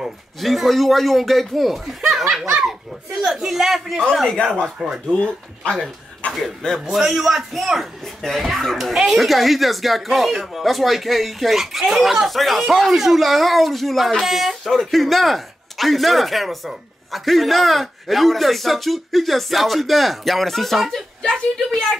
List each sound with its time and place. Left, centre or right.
0.0 s speech: centre
2.0 s snicker: centre
3.3 s speech: centre
4.1 s a woman's voice: centre
4.7 s speech: centre
5.1 s speech: left
6.9 s speech: centre
21.2 s a woman's voice: centre